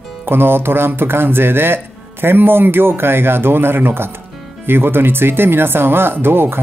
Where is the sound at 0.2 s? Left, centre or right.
Right.